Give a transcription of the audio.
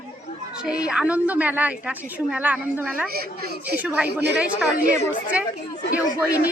সেই আনন্দ মেলা, এটা শিশু মেলা, আনন্দ মেলা। শিশু ভাই বোনেরাই স্টল নিয়ে বসছে, কেউ বই নিয়ে।